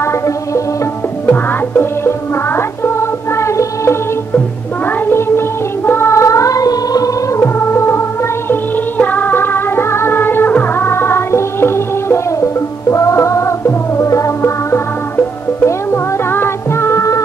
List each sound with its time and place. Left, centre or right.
1.3 s music: left
5.0 s music: left
7.3 s music: left
8.5 s music: left